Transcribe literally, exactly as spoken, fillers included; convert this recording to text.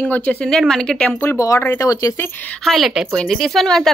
వచ్చేసింది. అండ్ మనకి temple border అయితే వచ్చేసి హైలైట్ అయిపోయింది. This one was the.